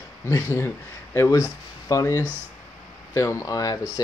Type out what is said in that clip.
Minion. It was the funniest film I ever seen.